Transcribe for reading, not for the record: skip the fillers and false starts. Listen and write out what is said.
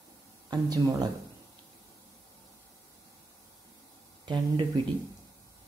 5 മുളക്, 2 പിടി.